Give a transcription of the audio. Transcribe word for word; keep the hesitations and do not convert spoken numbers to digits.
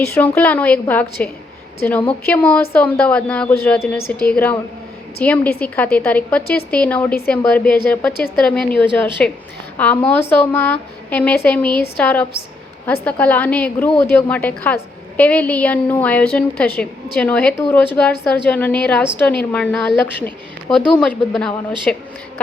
શૃંખલાનો એક ભાગ છે, જેનો મુખ્ય મહોત્સવ અમદાવાદના ગુજરાત university ground, GMDC ખાતે તારીખ પચીસથી નવ ડિસેમ્બર બે હજાર પચીસ દરમિયાન યોજાશે. આ મહોત્સવમાં એમએસએમઈ, સ્ટાર્ટઅપ્સ, હસ્તકલા અને ગૃહ ઉદ્યોગ માટે ખાસ પેવેલિયનનું આયોજન થશે, જેનો હેતુ રોજગાર સર્જન અને રાષ્ટ્ર નિર્માણના લક્ષ્યને વધુ મજબૂત બનાવવાનો છે.